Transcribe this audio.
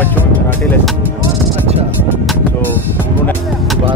बच्चों में karate lesson. अच्छा। तो उन्होंने।